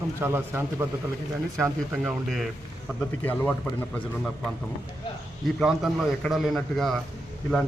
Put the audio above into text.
చాలా శాంతి భద్రతలకి కానీ శాంతియుతంగా ఉండే పద్ధతికి అలవాటు పడిన ప్రజలున్న ప్రాంతము. ఈ ప్రాంతంలో ఎక్కడా లేనట్టుగా ఇలాంటి.